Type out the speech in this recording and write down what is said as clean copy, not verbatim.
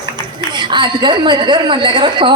आतघर मधघर मधल्या घरात खाऊ.